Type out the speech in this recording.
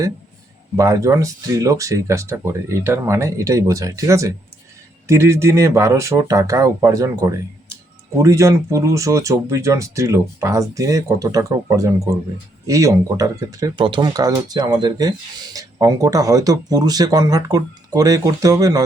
12 জন স্ত্রীলোক সেই কাজটা করে। এটার মানে এটাই বোঝায়, ঠিক আছে? 30 দিনে 1200 টাকা উপার্জন করে। 20 জন পুরুষ ও 24 জন স্ত্রীলোক 5 দিনে কত টাকা উপার্জন করবে? এই অঙ্কটার ক্ষেত্রে প্রথম কাজ হচ্ছে আমাদেরকে অঙ্কটা হয়তো পুরুষে কনভার্ট করে করতে হবে, নয়।